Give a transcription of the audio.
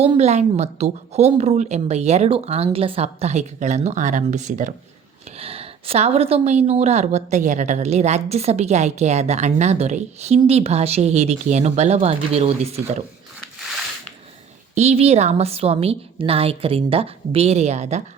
Homeland ಮತ್ತು home rule ಎಂಬ ಎರಡು ಆಂಗ್ಲ ಸಾಪ್ತಾಹಿಕಗಳನ್ನು ಆರಂಭಿಸಿದರು. 1962ರಲ್ಲಿ ರಾಜ್ಯಸಭೆಗೆ ಆಯ್ಕೆಯಾದ ಅಣ್ಣಾದೊರೈ ಹಿಂದಿ ಭಾಷೆಯ ಹೇರಿಕೆಯನ್ನು ಬಲವಾಗಿ ವಿರೋಧಿಸಿದರು. ಇ.ವಿ. ರಾಮಸ್ವಾಮಿ ನಾಯಕರಿಂದ ಬೇರೆಯಾದ.